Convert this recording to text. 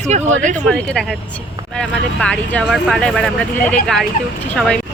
শুরু হলে তোমাদেরকে দেখাচ্ছি। এবার আমাদের বাড়ি যাওয়ার পালা, এবার আমরা ধীরে ধীরে গাড়িতে উঠছি সবাই।